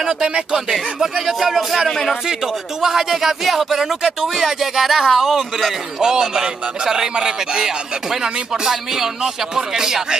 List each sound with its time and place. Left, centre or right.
0.0 s speech: right
1.2 s speech: centre
2.2 s speech: centre
3.3 s speech: centre
5.9 s speech: right